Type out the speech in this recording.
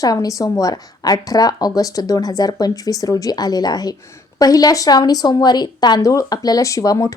श्रावणी सोमवार 18 ऑगस्ट 2025 रोजी आलेला आहे. पहिल्या श्रावणी सोमवारी तांदूळ आपल्याला शिवामोठ.